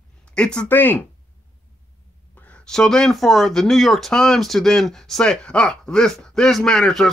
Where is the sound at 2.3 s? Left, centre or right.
Left.